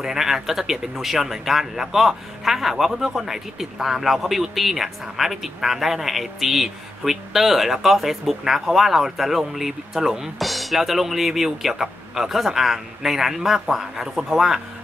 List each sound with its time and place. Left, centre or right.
0.0 s speech: centre